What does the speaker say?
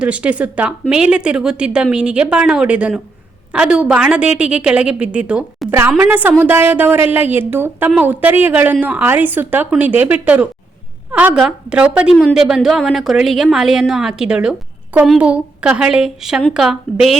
ದೃಷ್ಟಿಸುತ್ತಾ ಮೇಲೆ ತಿರುಗುತ್ತಿದ್ದ ಮೀನಿಗೆ ಬಾಣ ಹೊಡೆದನು. ಅದು ಬಾಣದೇಟಿಗೆ ಕೆಳಗೆ ಬಿದ್ದಿತು. ಬ್ರಾಹ್ಮಣ ಸಮುದಾಯದವರೆಲ್ಲ ಎದ್ದು ತಮ್ಮ ಉತ್ತರೀಯಗಳನ್ನು ಆರಿಸುತ್ತಾ ಕುಣಿದೇ ಬಿಟ್ಟರು. ಆಗ ದ್ರೌಪದಿ ಮುಂದೆ ಬಂದು ಅವನ ಕೊರಳಿಗೆ ಮಾಲೆಯನ್ನು ಹಾಕಿದಳು. ಕೊಂಬು, ಕಹಳೆ, ಶಂಖ, ಭೇರಿ.